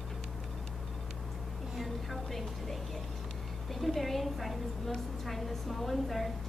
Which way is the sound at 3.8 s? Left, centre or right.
Centre.